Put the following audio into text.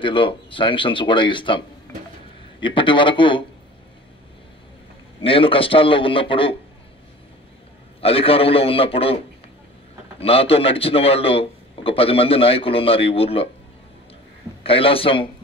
Sanctions కూడా ఇస్తాం. ఇప్పటి వరకు నేను కష్టాల్లో ఉన్నప్పుడు, అధికారంలో ఉన్నప్పుడు నాతో నడిచిన వాళ్ళు ఒక 10 మంది నాయకులు ఉన్నారు ఈ ఊర్లో. కైలాసం.